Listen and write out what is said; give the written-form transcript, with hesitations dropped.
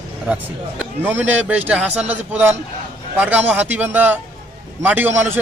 রাখছি। নমিনে ব্যারিস্টার হাসান রাজীব প্রধান পাটগ্রাম ও হাতীবান্ধা মাটি ও মানুষের।